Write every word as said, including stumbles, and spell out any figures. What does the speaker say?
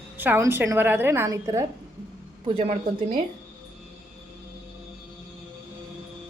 ಶ್ರಾವಣ ಶನಿವಾರ ಆದರೆ ನಾನು ಈ ಥರ ಪೂಜೆ ಮಾಡ್ಕೊತೀನಿ.